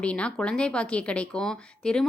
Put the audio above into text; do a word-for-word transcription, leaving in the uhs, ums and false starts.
அப்படின்னா குழந்தை பாக்கியம் கிடைக்கும். திருமண.